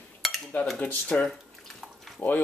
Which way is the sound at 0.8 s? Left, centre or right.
Centre.